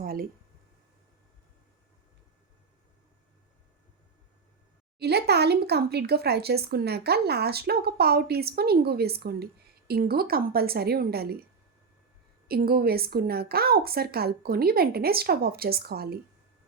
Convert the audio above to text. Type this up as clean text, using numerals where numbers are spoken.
ఇలా తాలింపు కంప్లీట్గా ఫ్రై చేసుకున్నాక లాస్ట్లో ఒక పావు టీ స్పూన్ ఇంగువ వేసుకోండి. ఇంగువ కంపల్సరీ ఉండాలి. ఇంగువ వేసుకున్నాక ఒకసారి కలుపుకొని వెంటనే స్టవ్ ఆఫ్ చేసుకోవాలి.